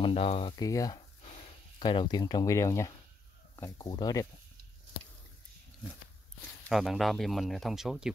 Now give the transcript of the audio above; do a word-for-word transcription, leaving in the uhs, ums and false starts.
Mình đo cái cây đầu tiên trong video nha. Cây củ đỡ đẹp. Rồi bạn đo bây giờ mình thông số chiều.